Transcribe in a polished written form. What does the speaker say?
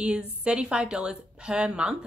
is $35 per month.